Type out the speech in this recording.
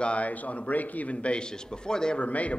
Guys on a break-even basis before they ever made a